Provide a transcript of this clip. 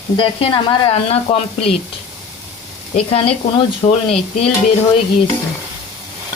দেখেন আমার রান্না কমপ্লিট। এখানে কোনো ঝোল নেই, তেল বের হয়ে গিয়েছে।